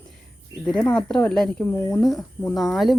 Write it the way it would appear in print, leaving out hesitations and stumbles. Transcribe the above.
ഇതിനെ മാത്രമല്ല, എനിക്ക് 3 4.